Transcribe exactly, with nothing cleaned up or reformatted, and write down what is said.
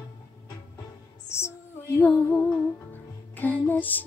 そうよ、悲し。